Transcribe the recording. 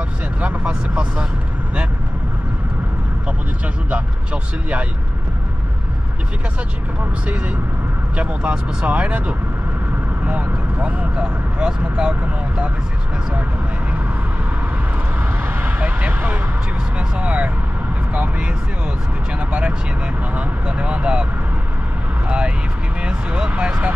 Você entrar, mais fácil você passar, né? Pra poder te ajudar, te auxiliar aí. E fica essa dica pra vocês aí. Quer montar uma suspensão a ar, né, Edu? Monta, vamos montar. O próximo carro que eu montar vai ser suspensão ar também. Faz tempo que eu tive suspensão a ar. Eu ficava meio receoso, que eu tinha na Paraty, né? Quando eu andava. Aí fiquei meio ansioso, mas os caras